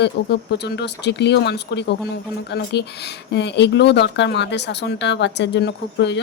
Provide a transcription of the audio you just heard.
ওকে প্রচণ্ড স্ট্রিক্টলিও মানুষ করি কখনো কখনো, কেন কি এগুলোও দরকার, মাদের শাসনটা বাচ্চার জন্য খুব প্রয়োজন।